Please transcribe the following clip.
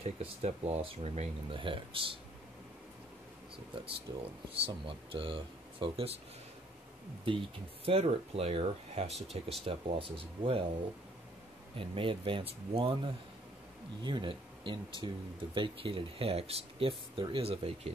Take a step loss and remain in the hex. So that's still somewhat focused. The Confederate player has to take a step loss as well and may advance one unit into the vacated hex if there is a vacated.